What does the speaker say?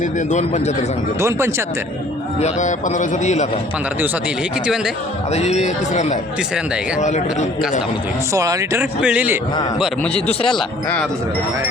2.75 सांगतो. 2.75. ही आता 15 दिवसात येईल आता. 15 दिवसात येईल. हे किती वेंदा आहे? आता ही तिसऱ्यांदा आहे. तिसऱ्यांदा आहे का? 16 लिटर दूध. कास दाखवतोय. 16 लिटर पिळलेली. हा. बरं, म्हणजे दुसऱ्याला? हा, दुसऱ्याला.